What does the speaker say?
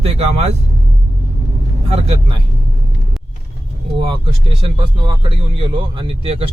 ते काम आज, हरकत नाही. स्टेशन पासून वाकड घेऊन गेलो आणि ते एका.